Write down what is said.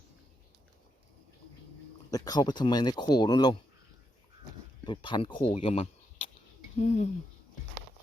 แต่เข้าไปทำไมในโคนู้นเรา ไปพันโคอีกมั้ง